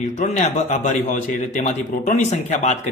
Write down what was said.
ન્યુટ્રોનને આભારી હોય છે, એટલે તેમાંથી પ્રોટોનની સંખ્યા બાદ.